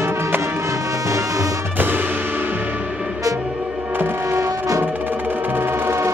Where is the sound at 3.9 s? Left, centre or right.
Right.